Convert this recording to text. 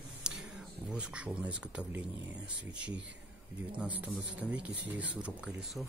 Воск шел на изготовление свечей в 19-20 веке в связи с вырубкой лесов.